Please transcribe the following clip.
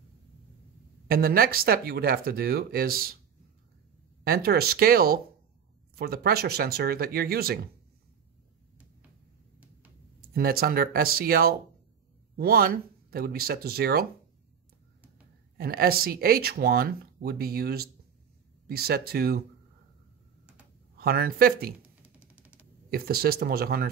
And the next step you would have to do is enter a scale for the pressure sensor that you're using. And that's under SCL1, that would be set to 0. And SCH1 would be set to 150 if the system was